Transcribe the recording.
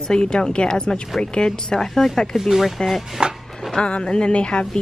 so you don't get as much breakage. So I feel like that could be worth it. And then they have